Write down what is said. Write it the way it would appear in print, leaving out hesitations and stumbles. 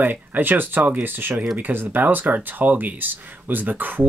I chose Tallgeese to show here because the Battle-Scarred Tallgeese was the